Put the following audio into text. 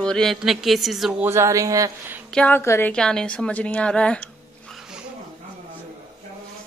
हो रहे हैं, इतने केसेस रोज आ रहे हैं, क्या करे क्या नहीं समझ नहीं आ रहा है।